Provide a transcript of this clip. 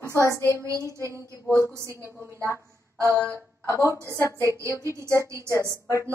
First day में ही training के बहुत कुछ सीखने को मिला। About subject, every teacher teaches but.